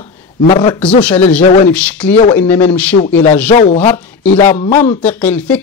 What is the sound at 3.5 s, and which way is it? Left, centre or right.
Speech, left.